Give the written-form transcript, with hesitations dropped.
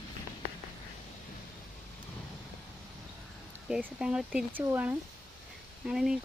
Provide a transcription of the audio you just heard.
Guys, ഇപ്പം ഞങ്ങൾ തിരിച്ചു പോവാണ്. ഞങ്ങളിനി.